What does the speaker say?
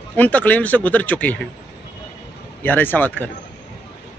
उन तकलीफ से गुजर चुके हैं। यार, ऐसा मत करें।